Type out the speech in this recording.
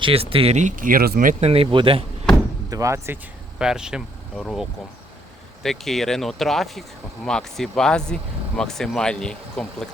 Чистий рік і розмитнений буде 21 роком. Такий Renault Trafic в максі базі, в максимальній комплектації.